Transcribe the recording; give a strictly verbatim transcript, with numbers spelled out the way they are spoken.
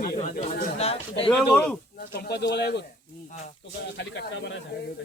पंपाजवळ आहे बघ, तो खाली कट्टा मारायचा.